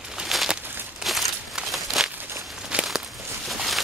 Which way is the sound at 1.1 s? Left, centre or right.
Centre.